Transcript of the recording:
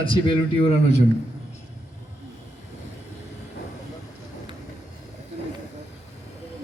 যাচ্ছি বেলুনটি ওড়ানোর জন্য।